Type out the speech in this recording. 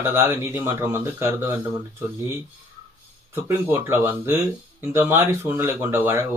நீதிமன்றம் வந்து கருத வேண்டும் என்று சொல்லி சுப்ரீம் கோர்ட்டில் வந்து இந்த மாதிரி சூழ்நிலை கொண்ட.